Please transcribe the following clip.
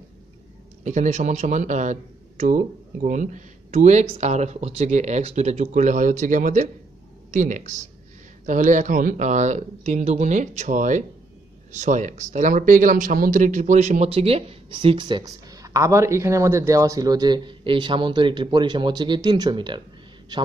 এখানে সমান সমান 2 গুণ 2x আর হচ্ছে গিয়ে x, দুইটা যোগ করলে হয় হচ্ছে গিয়ে আমাদের 3x। তাহলে এখন 3 দুগুণে 6, 6x। তাহলে আমরা পেয়ে গেলাম সামান্তরিকটির পরিসীমা হচ্ছে গিয়ে 6x। আবার এখানে আমাদের দেওয়া ছিল যে এই সামান্তরিকটির পরিসীমা হচ্ছে গিয়ে 300 মিটার।